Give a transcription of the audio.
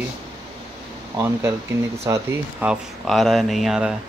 On करने के साथ ही हाफ आ रहा है, नहीं आ रहा है।